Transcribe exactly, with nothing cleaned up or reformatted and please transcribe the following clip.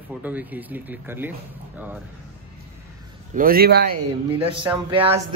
Photo भी खींच ली, click कर ली। और लो जी भाई, मिलो प्यास।